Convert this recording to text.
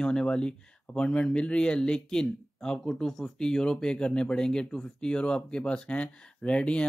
होने वाली। अपॉइंटमेंट मिल रही है, लेकिन आपको 250 यूरो पे करने पड़ेंगे। 250 यूरो आपके पास हैं, रेडी हैं।